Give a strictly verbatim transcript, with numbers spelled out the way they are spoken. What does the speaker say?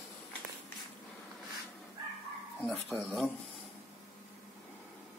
Είναι αυτό εδώ.